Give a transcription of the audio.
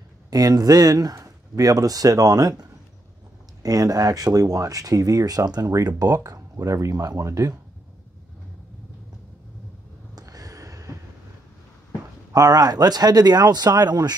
And then be able to sit on it and actually watch TV or something, read a book, whatever you might want to do. All right, let's head to the outside. I want to